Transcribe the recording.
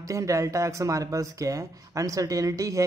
हैं delta x हमारे पास क्या है, अनसर्टेनिटी है।